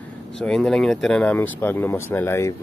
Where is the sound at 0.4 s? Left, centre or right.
Centre.